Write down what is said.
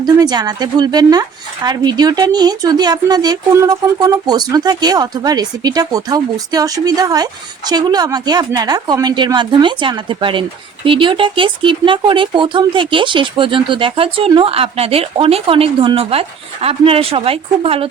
মাধ্যমে জানাতে ভুলবেন না। আর ভিডিওটা নিয়ে যদি আপনাদের কোনো রকম কোনো প্রশ্ন থাকে অথবা রেসিপিটা কোথাও বুঝতে অসুবিধা হয়, সেগুলো আমাকে আপনারা কমেন্টের মাধ্যমে জানাতে পারেন। ভিডিওটাকে স্কিপ না করে প্রথম থেকে শেষ পর্যন্ত দেখার জন্য আপনাদের অনেক অনেক ধন্যবাদ। আপনারা সবাই খুব ভালো।